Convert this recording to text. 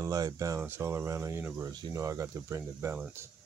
Light balance all around the universe. You know I got to bring the balance.